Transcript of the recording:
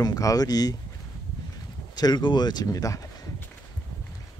가을이 즐거워집니다.